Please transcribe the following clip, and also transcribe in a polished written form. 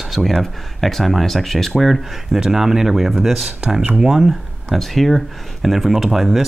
So we have xi minus xj squared. In the denominator, we have this times 1, that's here. And then if we multiply this